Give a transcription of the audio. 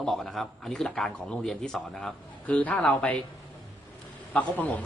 ต้องบอกกันนะครับ อันนี้คือหลักการของโรงเรียนที่สอนนะครับ คือถ้าเราไป ประคบประหงม